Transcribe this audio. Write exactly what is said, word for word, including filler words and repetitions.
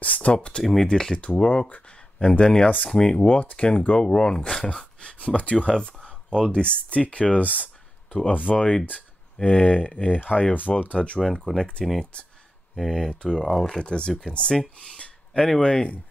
Stopped immediately to work. And then he asked me, what can go wrong? But you have all these stickers to avoid a, a higher voltage when connecting it uh, to your outlet, as you can see. Anyway,